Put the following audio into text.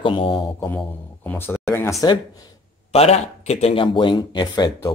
como se deben hacer para que tengan buen efecto.